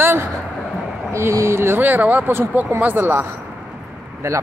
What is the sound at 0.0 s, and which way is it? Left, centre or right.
Vehicle, right.